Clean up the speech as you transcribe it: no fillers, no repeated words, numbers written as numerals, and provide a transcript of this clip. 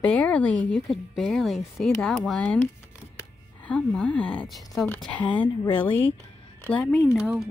Barely, you could barely see that one. How much? So 10, really? Let me know.